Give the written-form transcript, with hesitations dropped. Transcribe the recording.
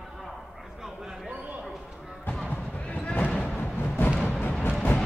Let's go, man.